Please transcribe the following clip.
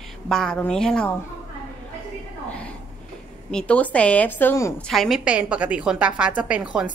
บาร์ตรงนี้ให้เรา มีตู้เซฟซึ่งใช้ไม่เป็นปกติคนตาฟ้าจะเป็นคน